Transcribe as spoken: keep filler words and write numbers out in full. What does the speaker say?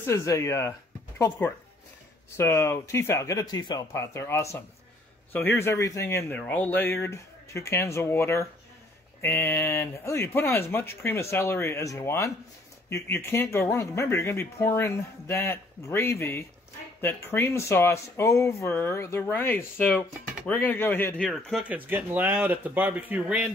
This is a uh, twelve quart. So Tefal, get a Tefal pot. They're awesome. So here's everything in there, all layered, two cans of water. And oh, you put on as much cream of celery as you want. You, you can't go wrong. Remember, you're gonna be pouring that gravy, that cream sauce over the rice. So we're gonna go ahead here and cook. It's getting loud at the barbecue. Randy.